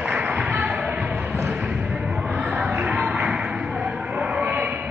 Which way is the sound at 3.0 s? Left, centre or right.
Centre.